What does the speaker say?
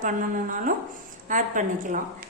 பண்ணணுன்னாலும் add பண்ணிக்கலாம்.